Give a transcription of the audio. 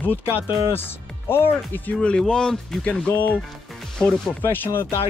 Woodcutters, or if you really want, you can go for the professional.